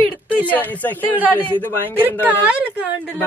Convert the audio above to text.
It's a huge place. ഇത് ഭയങ്കര എന്താ പറയാ, കായലൊക്കെ ഉണ്ടല്ലോ.